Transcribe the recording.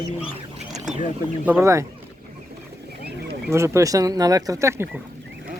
Добрий день. Ви вже перейшли на електротехніку?